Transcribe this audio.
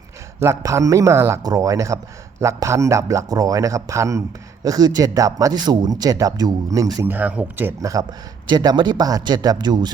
หลักพันไม่มาหลักร้อยนะครับ หลักพันดับหลักร้อยนะครับพันก็คือ 7 ดับมาที่ 0 7 ดับอยู่ 1 สิงหา67นะครับ7ดับมาที่8 7ดับอยู่